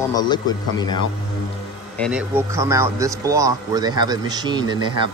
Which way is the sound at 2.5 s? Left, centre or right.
Centre.